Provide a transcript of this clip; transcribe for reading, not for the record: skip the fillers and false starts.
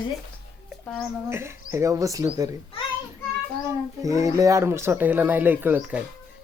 पाळणा म्हणजे? हे गाव बसलो तरी. पाळणा. हे लय आडमुठ स्वतः, हिला नाही लय कळत काय.